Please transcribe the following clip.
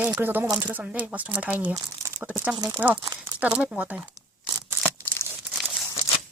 그래서 너무 마음 졸였었는데 와서 정말 다행이에요. 이것도 100장 구매했고요. 진짜 너무 예쁜 것 같아요.